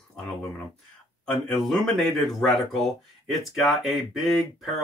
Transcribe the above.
An illuminated reticle. It's got a big